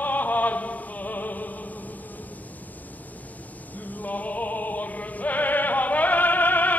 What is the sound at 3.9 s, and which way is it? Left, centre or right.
Music, left.